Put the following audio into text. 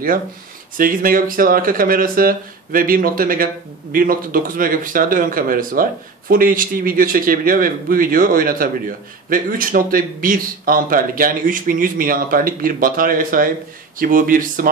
8 megapiksel arka kamerası ve 1.9 megapiksel de ön kamerası var. Full HD video çekebiliyor ve bu videoyu oynatabiliyor. Ve 3.1 amperlik, yani 3100 miliamperlik bir bataryaya sahip ki bu bir smart.